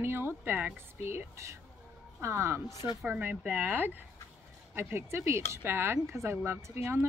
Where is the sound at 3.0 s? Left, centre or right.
Right.